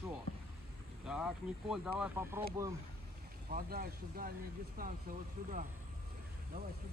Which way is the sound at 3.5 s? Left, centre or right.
Right.